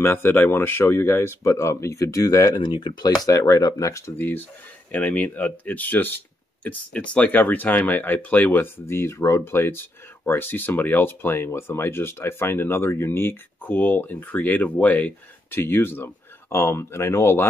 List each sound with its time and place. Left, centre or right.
0.0 s speech: left
2.6 s speech: left
4.2 s speech: left
8.8 s speech: left